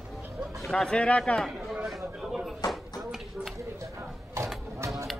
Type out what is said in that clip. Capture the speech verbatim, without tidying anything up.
Casera acá.